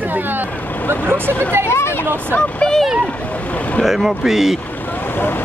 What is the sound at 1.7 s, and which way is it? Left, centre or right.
Speech, left.